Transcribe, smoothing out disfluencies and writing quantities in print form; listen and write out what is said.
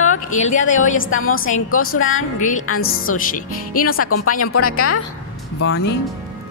Y el día de hoy estamos en Kosuran Grill and Sushi y nos acompañan por acá Bonnie.